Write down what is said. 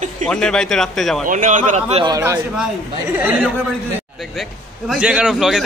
অন্যের বাড়িতে রাখতে যাওয়ার। অন্যের বাড়িতে রাখতে যাওয়ার ভাই। দেখ দেখ, যে কারো ভ্লগে।